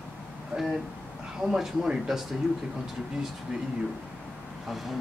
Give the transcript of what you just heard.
And how much money does the UK contribute to the EU? And how